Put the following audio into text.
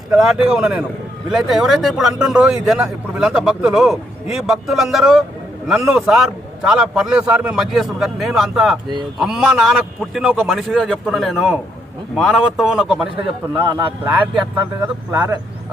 క్లారిటీగా ఉన్నా నేను. వీళ్ళైతే ఎవరైతే ఇప్పుడు అంటుండ్రో ఇప్పుడు వీళ్ళంతా భక్తులు, ఈ భక్తులందరూ నన్ను సార్ చాలా పర్లేదు సార్ మేము మంచి చేస్తున్నాం, కానీ నేను అంత అమ్మ నాన్నకు పుట్టిన ఒక మనిషిగా చెప్తున్నా, నేను మానవత్వం ఉన్న ఒక మనిషిగా చెప్తున్నా. నా క్లారిటీ అట్లాంటిది కాదు,.